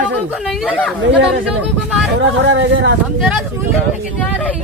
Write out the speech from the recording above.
लोगों को नहीं है ना, हम लोगों को मारा। थोड़ा थोड़ा रह गया। हम जरा स्कूल लेके जा रहे।